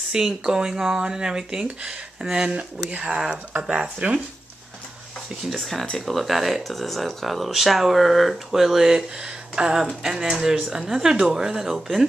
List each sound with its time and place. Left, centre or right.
0.1 s speech: centre
5.5 s speech: centre